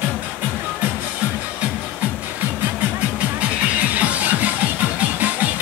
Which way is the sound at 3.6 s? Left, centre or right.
Right.